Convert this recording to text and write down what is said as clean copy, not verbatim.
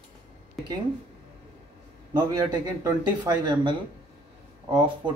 Now we are taking 25 ml of